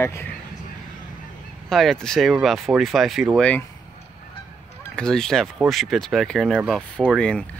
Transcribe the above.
I'd have to say we're about 45 feet away, because I used to have horseshoe pits back here and they're about 40, and